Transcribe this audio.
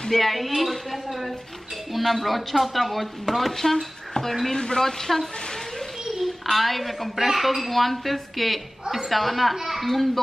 De ahí, una brocha, otra brocha. Soy mil brochas. Ay, me compré estos guantes que estaban a un